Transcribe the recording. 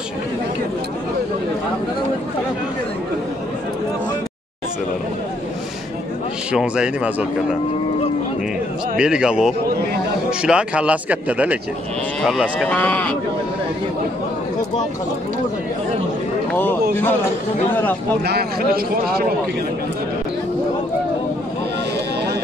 16,5 hazor kardan. Beli golov. Shularning kallasi kattada lekin. Kallasi katta. Narxini chiqarish uchun olib kelgan.